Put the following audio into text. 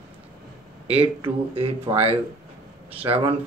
82857.